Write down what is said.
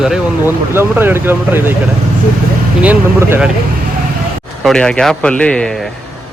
ಒಂದು 1 kilometre, 2 kilometre ಇದೆ ಈ ಕಡೆ. ಇನ್ನೇನು ಬಂದ್ಬಿಡುತ್ತೆ ಗಾಡಿ. ನೋಡಿ, ಆ ಗ್ಯಾಪಲ್ಲಿ.